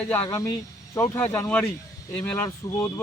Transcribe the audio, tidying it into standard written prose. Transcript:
যে আগামী 4 জানুয়ারি এই মেলার শুভ উদ্বোধন।